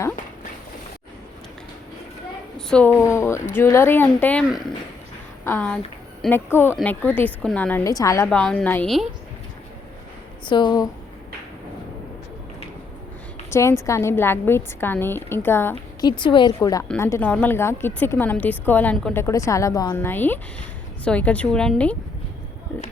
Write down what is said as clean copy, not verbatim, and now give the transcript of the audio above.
So jewellery అంటే neck తీసుకున్నానండి, చాలా బాగున్నాయి. సో చైన్స్ కానీ, బ్లాక్ బీడ్స్ కానీ, ఇంకా కిడ్స్ వేర్ కూడా, అంటే నార్మల్గా కిడ్స్కి మనం తీసుకోవాలనుకుంటే కూడా చాలా బాగున్నాయి. సో ఇక్కడ చూడండి.